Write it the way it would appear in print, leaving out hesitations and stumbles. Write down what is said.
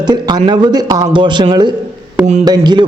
അനവധി ആഘോഷങ്ങൾ ഉണ്ടെങ്കിലും.